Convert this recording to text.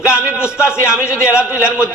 আমি বুঝতাছি আমি যদি এরা দুইলার মধ্যে।